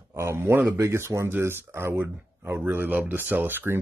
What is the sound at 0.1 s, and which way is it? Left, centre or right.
Speech, right.